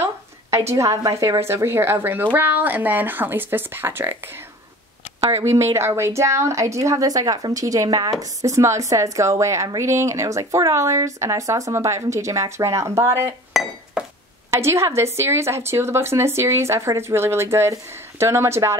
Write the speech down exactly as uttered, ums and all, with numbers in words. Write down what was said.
I do have my favorites over here of Rainbow Rowell and then Huntley Fitzpatrick. All right, we made our way down. I do have this I got from T J Maxx. This mug says, "Go away, I'm reading," and it was like four dollars, and I saw someone buy it from T J Maxx, ran out and bought it. I do have this series. I have two of the books in this series. I've heard it's really, really good. Don't know much about